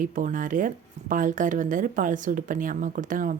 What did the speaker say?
போனார். பால்கார் வந்தார். பால் சூடு பண்ணி அம்மா கொடுத்தாங்க. அவன்.